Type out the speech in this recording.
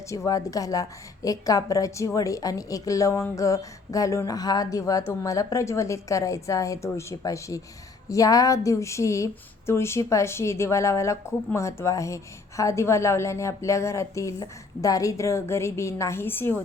वात घाला, एक कापराची वडी आणि एक लवंग घालून हा दिवा तुम्हाला प्रज्वलित करायचा आहे तुळशीपाशी. या दिवशी तुळशीपाशी दिवा लावायला खूप महत्त्व आहे. हा दिवा लावल्याने आपल्या घरातील दारिद्र्य, गरिबी नाहीशी होते.